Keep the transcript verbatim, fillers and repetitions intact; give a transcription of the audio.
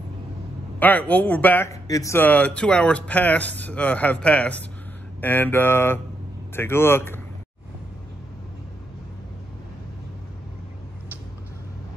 All right, well, we're back. It's uh, two hours past, uh, have passed, and uh, take a look.